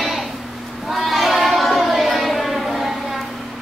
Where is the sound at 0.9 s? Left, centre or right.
Centre.